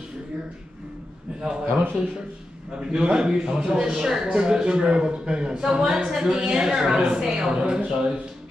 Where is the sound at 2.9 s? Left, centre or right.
Centre.